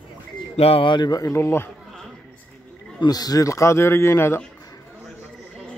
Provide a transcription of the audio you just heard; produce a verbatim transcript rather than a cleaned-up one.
لا غالب الا الله. مسجد القادريين هذا.